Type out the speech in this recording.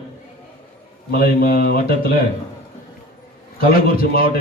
மலை வட்டத்தில் கள்ளக்குறிச்சி மாவட்ட.